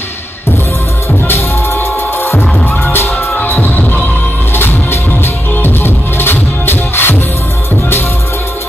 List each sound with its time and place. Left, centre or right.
1.2 s music: left
5.2 s music: left